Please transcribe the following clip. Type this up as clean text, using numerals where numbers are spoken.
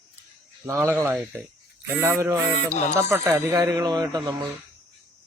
നാളുകളായിട്ട് എല്ലാവരുമായിട്ടും ബന്ധപ്പെട്ട അധികാരികളുമായിട്ടും നമ്മൾ.